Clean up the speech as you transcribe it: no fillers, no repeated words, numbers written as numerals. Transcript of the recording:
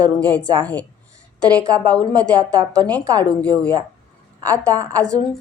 करून घ्यायचं आहे. तर एका बाउलमध्ये आता आपण हे काढून घेऊया. आता अजून.